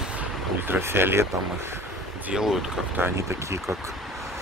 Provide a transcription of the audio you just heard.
Ультрафиолетом их делают как-то, они такие, как